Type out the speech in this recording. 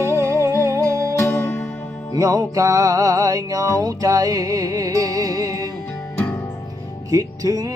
เหงากายเหงาใจ คิดถึง